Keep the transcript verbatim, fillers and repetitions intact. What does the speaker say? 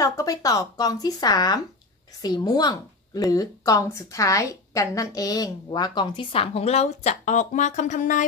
เราก็ไปต่อกองที่สามสีม่วงหรือกองสุดท้ายกันนั่นเอง ว่ากองที่สามของเราจะออกมาคำทำนาย